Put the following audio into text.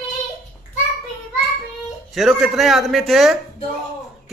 शेरू कितने आदमी थे? दो।